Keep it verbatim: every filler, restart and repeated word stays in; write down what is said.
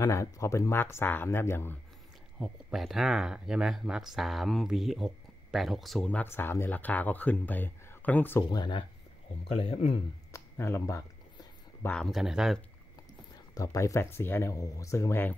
ขนาดพอเป็น Mark สามนะครับอย่าง หกแปดห้า ใช่ไหม Mark สาม V หกแปดหกศูนย์ Mark สามเนี่ยราคาก็ขึ้นไปค่อนข้างสูงอะนะ ผมก็เลย อืมน่าลำบาก บาปเหมือนกันนะถ้า ต่อไปแฟลชเสียเนี่ยโอ้โหซื้อแพง